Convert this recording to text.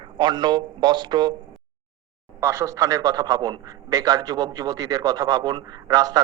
অন্ন, বস্ত্র, বাসস্থানের কথা ভাবুন, বেকার যুবক যুবতীদের কথা ভাবুন, রাস্তা।